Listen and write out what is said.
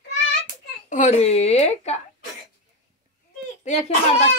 अरे का तो अखिया मार।